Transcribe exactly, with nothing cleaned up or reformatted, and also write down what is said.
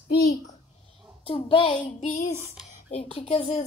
Speak to babies because.